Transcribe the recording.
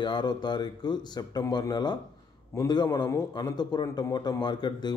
6వ తారీఖు సెప్టెంబర్ నెల. ముందుగా మనము అనంతపురం టమోటా మార్కెట్.